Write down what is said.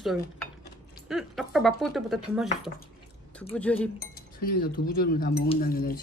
아까 맛볼 때보다 더 맛있어. 두부조림. 선영이가 두부조림을 다 먹는다는 게.